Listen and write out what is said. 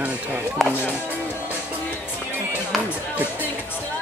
Talk to him now.